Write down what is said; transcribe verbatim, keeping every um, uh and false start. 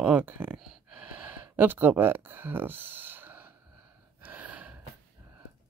Okay. Let's go back.